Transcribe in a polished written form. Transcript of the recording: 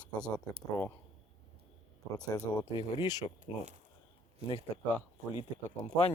Сказати про цей золотий горішок. Ну, в них така політика компанії.